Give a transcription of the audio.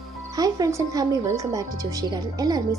Hi friends and family, welcome back to Joshi Garden. எல்லாருமே.